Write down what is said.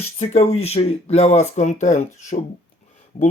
Цікавіший для вас контент, щоб було.